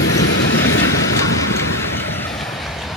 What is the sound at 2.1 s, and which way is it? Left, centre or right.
Train, centre.